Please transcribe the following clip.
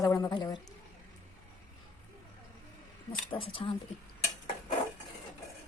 गुळांबा पाहिल्यावर मस्त असं छानपैकी.